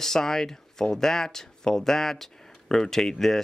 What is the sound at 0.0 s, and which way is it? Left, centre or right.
Speech, centre.